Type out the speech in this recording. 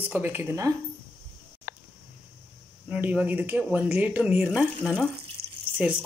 ಕುದಿಸ್ಕೋಬೇಕು ಇದನ್ನು. ನೋಡಿ, ಇವಾಗ ಇದಕ್ಕೆ 1 ಲೀಟ್ರ್ ನೀರನ್ನ ನಾನು ಸೇರಿಸ್ಕೊ.